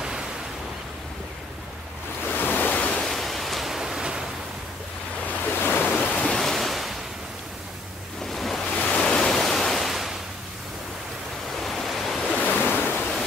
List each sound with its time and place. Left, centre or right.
2.3 s waves: left
3.0 s pink noise: centre
5.4 s waves: left
6.3 s waves: centre
8.3 s waves: centre
8.7 s waves: centre
9.2 s pink noise: centre
11.6 s waves: centre
12.4 s waves: left